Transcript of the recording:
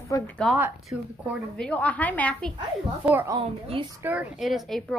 Forgot to record a video. Hi, Maffy. For Easter. It is April.